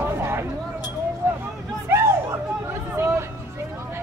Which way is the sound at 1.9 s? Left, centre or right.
Right.